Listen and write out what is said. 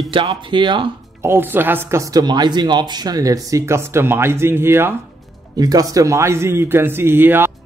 Tap here. Also has customizing option. Let's see customizing here. In customizing, you can see here.